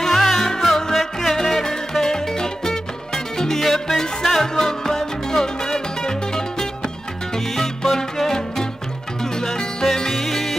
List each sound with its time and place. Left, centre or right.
0.0 s music: centre